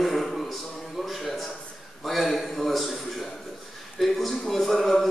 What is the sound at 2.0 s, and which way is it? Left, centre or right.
Speech, centre.